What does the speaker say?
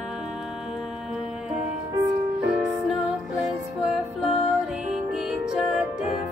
Snowflakes were floating, each a different.